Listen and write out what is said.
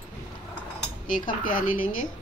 एक हम प्याली लेंगे।